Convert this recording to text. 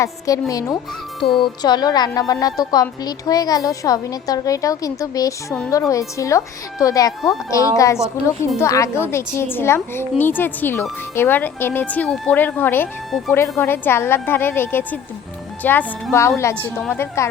আজকের মেনু। তো চলো, রান্নাবান্না তো কমপ্লিট হয়ে গেল। সয়াবিনের তরকারিটাও কিন্তু বেশ সুন্দর হয়েছিল। তো দেখো, এই গাছগুলো কিন্তু আগেও দেখিয়েছিলাম, নিচে ছিল, এবার এনেছি উপরের ঘরে। উপরের ঘরে জানলার ধারে রেখেছি, জাস্ট বাউ লাগছে। তোমাদের কার।